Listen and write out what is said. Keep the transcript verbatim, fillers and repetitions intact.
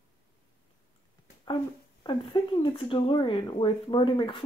I'm, I'm thinking it's a DeLorean with Marty McFly.